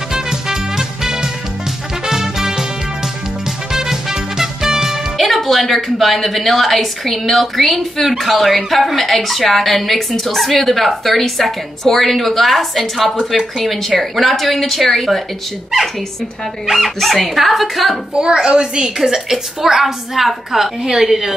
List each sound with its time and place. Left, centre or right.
0.1 s music: right
3.7 s music: centre
5.1 s a woman's voice: centre
16.7 s a woman's voice: centre
18.1 s a woman's voice: right
19.0 s a woman's voice: centre